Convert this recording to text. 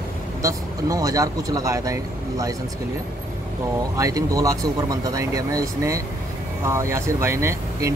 10-9 हज़ार कुछ लगाया था लाइसेंस के लिए, तो I think 2 lakh से ऊपर बनता था इंडिया में। इसने यासिर भाई ने।